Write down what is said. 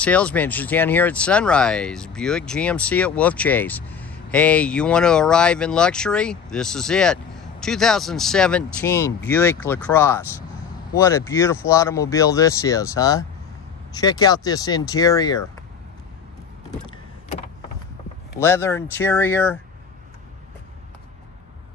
Sales managers down here at Sunrise Buick GMC at Wolfchase. Hey, you want to arrive in luxury? This is it. 2017 Buick LaCrosse. What a beautiful automobile this is, huh? Check out this interior. Leather interior.